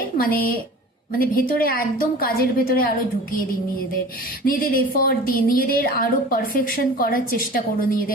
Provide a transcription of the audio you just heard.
মানে মানে ভেতরে একদম কাজের ভেতরে আরো ঢুকিয়ে দিন নিজেদের, নিজেদের এফর্ট দিন, নিজেদের আরো পারফেকশন করার চেষ্টা করুন নিজেদের।